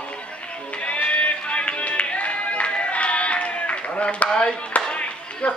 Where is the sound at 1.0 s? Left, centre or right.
Left.